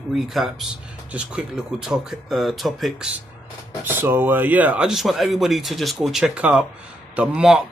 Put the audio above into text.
Recaps, just quick little topics. So yeah, I just want everybody to just go check out the Mark.